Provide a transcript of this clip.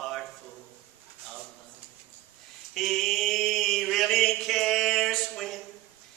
Heart full of love. He really cares when.